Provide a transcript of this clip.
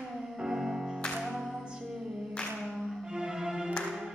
私が。